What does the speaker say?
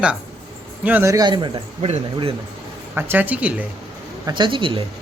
ഇനി വന്ന ഒരു കാര്യം വേണ്ടേ, ഇവിടെ ഇരുന്നേ, ഇവിടെ ഇരുന്നേ. അച്ചാച്ചിക്കില്ലേ, അച്ചാച്ചിക്കില്ലേ?